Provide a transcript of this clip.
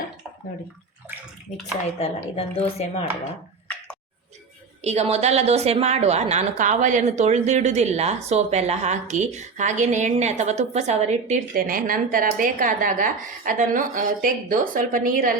ನೋಡಿ, ಮಿಕ್ಸ್ ಆಯ್ತಲ್ಲ, ಇದನ್ನು ದೋಸೆ ಮಾಡುವ. ಈಗ ಮೊದಲ ದೋಸೆ ಮಾಡುವ. ನಾನು ಕಾವಲಿಯನ್ನು ತೊಳೆದಿಡುವುದಿಲ್ಲ, ಸೋಪೆಲ್ಲ ಹಾಕಿ ಹಾಗೆಯೇ ಎಣ್ಣೆ ಅಥವಾ ತುಪ್ಪ ಸವರಿ ಇಟ್ಟಿರ್ತೇನೆ. ನಂತರ ಬೇಕಾದಾಗ ಅದನ್ನು ತೆಗೆದು ಸ್ವಲ್ಪ ನೀರಲ್ಲಿ.